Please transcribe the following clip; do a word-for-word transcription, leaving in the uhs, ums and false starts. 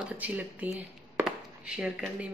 अच्छी लगती हैं शेयर करने में।